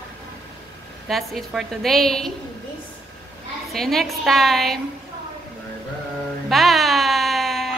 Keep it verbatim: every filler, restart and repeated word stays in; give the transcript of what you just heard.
That's it for today. See you next time. Bye-bye. Bye!